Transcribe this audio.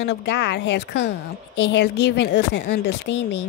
Of God has come and has given us an understanding.